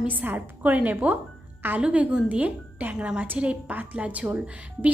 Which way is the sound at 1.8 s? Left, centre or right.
Centre.